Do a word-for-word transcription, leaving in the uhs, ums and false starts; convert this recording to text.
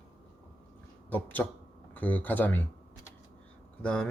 넓적 그 가자미. 그 다음에.